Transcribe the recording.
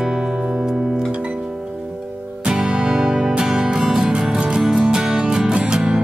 (no speech)